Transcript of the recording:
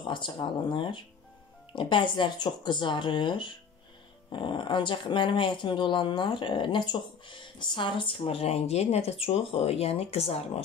Açıq alınır. Bəziləri çox qızarır. Ancaq mənim həyətimdə olanlar nə çox sarı çıxmır rəngi, nə də çox, yəni qızarmır.